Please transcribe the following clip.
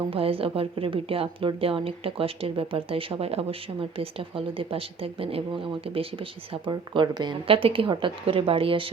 Voice over করে video upload দেওয়া অনেকটা কষ্টের ব্যাপার, তাই সবাই অবশ্যই আমার পেজটা ফলো দিয়ে পাশে থাকবেন এবং আমাকে বেশি বেশি সাপোর্ট করবেন। ঢাকা থেকে হঠাৎ করে বাড়ি আসা।